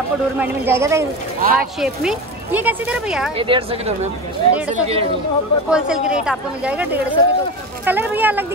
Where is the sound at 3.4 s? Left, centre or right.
Centre.